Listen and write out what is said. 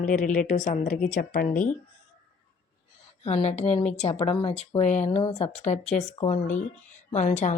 Relatives అందరికీ చెప్పండి. అన్నట్టు నేను మీకు చెప్పడం మర్చిపోయాను, సబ్స్క్రైబ్ చేసుకోండి మన ఛానల్.